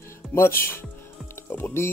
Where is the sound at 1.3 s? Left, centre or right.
Left.